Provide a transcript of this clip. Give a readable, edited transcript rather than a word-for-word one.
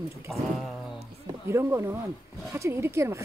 좋겠어요. 이런 거는 사실 이렇게 막.